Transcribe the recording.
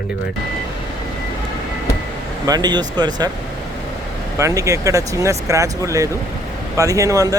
బండి బయట బండి చూసుకోరు సార్. బండికి ఎక్కడ చిన్న స్క్రాచ్ కూడా లేదు. 1500.